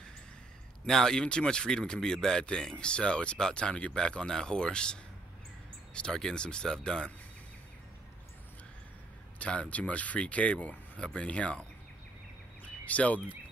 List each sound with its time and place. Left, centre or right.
0.8 s speech: centre
6.0 s speech: centre
9.4 s speech: left
12.8 s speech: left